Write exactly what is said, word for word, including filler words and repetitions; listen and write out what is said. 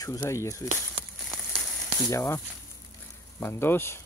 Chuza y eso es. Y ya va. Van dos.